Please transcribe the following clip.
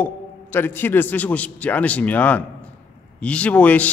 짜리 T를 쓰시고 싶지 않으시면 25에